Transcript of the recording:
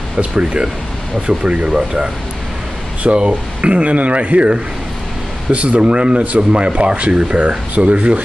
That's pretty good. I feel pretty good about that. So, and then right here, this is the remnants of my epoxy repair. So there's really